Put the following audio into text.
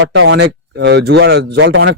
অনেক জোয়ার জলটা অনেক।